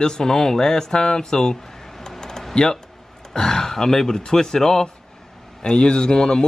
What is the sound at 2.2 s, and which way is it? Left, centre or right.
Typing, centre.